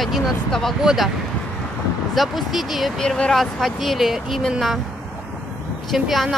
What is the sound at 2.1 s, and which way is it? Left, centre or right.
Speech, centre.